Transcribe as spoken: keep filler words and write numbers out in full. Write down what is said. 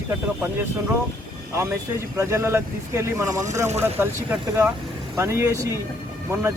కట్టుగా పనిచేస్తుండ్రో ఆ మెసేజ్ ప్రజలలోకి తీసుకెళ్ళి మనం అందరం కూడా కలిసికట్టుగా పనిచేసి మొన్న.